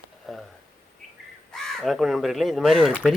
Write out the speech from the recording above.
வணக்கம் நண்பர்களே. இது மாதிரி ஒரு பெரிய